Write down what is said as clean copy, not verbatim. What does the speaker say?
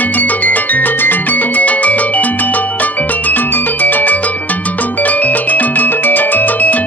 (no speech)